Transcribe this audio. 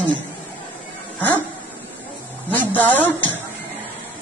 Huh? Without.